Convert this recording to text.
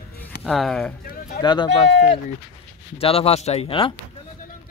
हाँ, ज़्यादा फास्ट आई है ना।